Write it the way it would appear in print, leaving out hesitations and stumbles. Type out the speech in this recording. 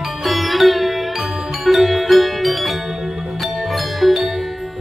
(no speech)